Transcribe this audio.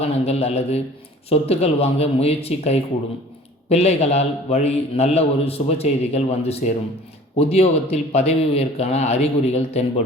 வாகனங்கள் அல்லது சொத்துக்கள் வாங்க முயற்சி கைகூடும். பிள்ளைகளால் வழி நல்ல ஒரு சுப செய்திகள் வந்து சேரும். உத்தியோகத்தில் பதவி உயர்வுக்கான அறிகுறிகள் தென்படும்.